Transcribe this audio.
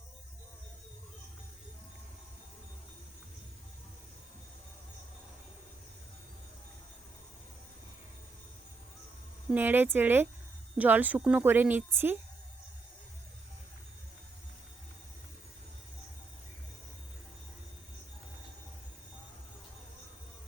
নেড়ে চেড়ে জল শুকনো করে নিচ্ছি।